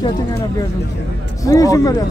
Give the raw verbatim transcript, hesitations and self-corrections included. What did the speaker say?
Keting, ana berdim. Sizning uchun beryapman.